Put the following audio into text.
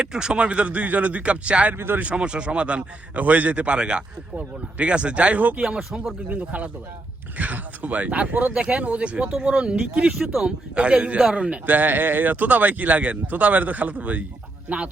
একটু সময়ের ভিতরে দুইজনে দুই কাপ চায়ের ভিতরে সমস্যার সমাধান হয়ে যেতে পারে গা। করবো না। ঠিক আছে, যাই হোক। কি আমার সম্পর্কে কিন্তু খালাতো ভাই। তো ভাই। তারপরে দেখেন ও যে কত বড় নিকৃষ্টতম, এটা এই উদাহরণ নেন। তা, তোতা ভাই কি লাগেন? তোতা ভাই তো খালাতো ভাই। না।